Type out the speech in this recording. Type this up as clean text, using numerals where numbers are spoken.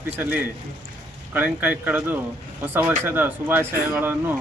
ಆಫೀಸಲ್ಲಿ ಕಳಂಕಾಯಿ ಕಡಿದು ಹೊಸ ವರ್ಷದ ಶುಭಾಶಯಗಳನ್ನು.